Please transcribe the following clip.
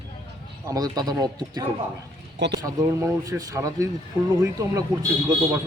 আমাদের তাতে আমরা অত্যুক্তি করবো না। কত সাধারণ মানুষের সারাতেই উৎফুল্ল হয়েই তো আমরা করছি বিগত।